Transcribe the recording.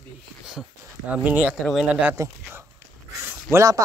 Sabi ni Ate Rowena dati. Wala pa.